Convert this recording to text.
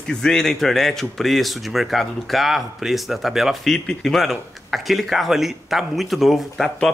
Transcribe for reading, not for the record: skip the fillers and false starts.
Pesquisei na internet o preço de mercado do carro, o preço da tabela FIPE. E, mano, aquele carro ali tá muito novo, tá top.